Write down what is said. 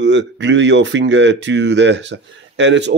glue your finger to the, and it's